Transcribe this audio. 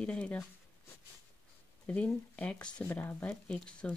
रहेगा। ऋण x बराबर 100।